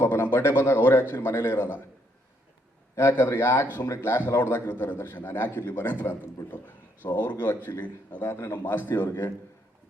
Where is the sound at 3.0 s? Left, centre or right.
Left.